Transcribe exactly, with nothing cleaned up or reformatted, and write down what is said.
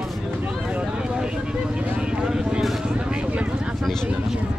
Nicht.